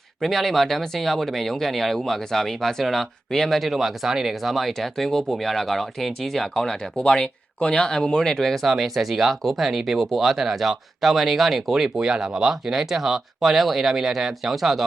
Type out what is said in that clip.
ပရီးမီးယားလိမှာတမ်းမစင်ရဖို့တပင်ရုန်းကန်နေရတဲ့ဥမာကစားပြီးဘာစီလိုနာ၊ရီယယ်မက်ဒရစ်တို့မှာကစားနေတဲ့ကစားသမားတွေထက်သွင်းဂိုးပိုများတာကတော့အထင်ကြီးစရာကောင်းတာထက်ပိုပါတယ်။ကွန်ညာအမ်ဘူမိုနဲ့တွဲကစားမယ်ဆက်စီကဂိုးဖန်တီးပေးဖို့ပိုအားသန်တာကြောင့်တောင်ပံတွေကနေဂိုးတွေပိုရလာမှာပါ။ United ဟာဟွိုင်လန်ကိုအင်တာမီလန်ထံရောင်းချသွား